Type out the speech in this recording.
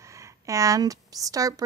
And start